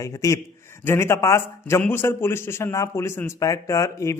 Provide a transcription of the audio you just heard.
હતી, જેની તપાસ જંબુસર પોલીસ સ્ટેશનના પોલીસ ઇન્સ્પેક્ટર એ.